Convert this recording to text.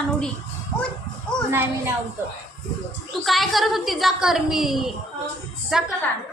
उडी नाही, मी नाही उठत. तू काय करत होती? जा कर, मी जा कर.